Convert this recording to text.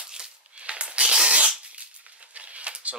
So